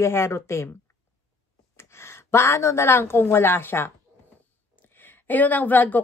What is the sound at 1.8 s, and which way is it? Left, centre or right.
A woman's voice, left.